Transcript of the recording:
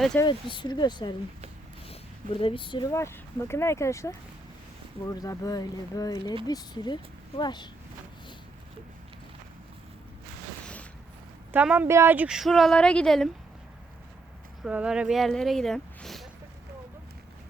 Evet, bir sürü gösterdim. Burada bir sürü var. Bakın arkadaşlar. Burada böyle böyle bir sürü var. Tamam, birazcık şuralara gidelim. Şuralara bir yerlere gidelim.